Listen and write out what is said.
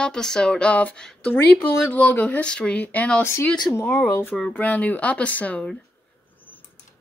Episode of the Rebooted LEGO History, and I'll see you tomorrow for a brand new episode.